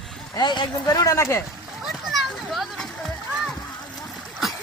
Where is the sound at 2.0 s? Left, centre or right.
Centre.